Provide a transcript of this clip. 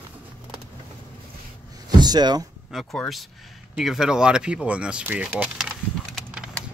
So, of course, you can fit a lot of people in this vehicle.